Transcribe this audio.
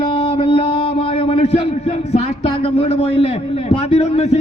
എല്ലാമായ മനുഷ്യൻ സാഷ്ടാംഗം വീണുപോയില്ലേ? 11.